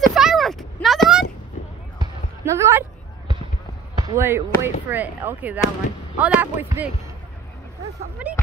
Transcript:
The firework! Another one? Another one? Wait, wait for it. Okay, that one. Oh, that boy's big. Somebody.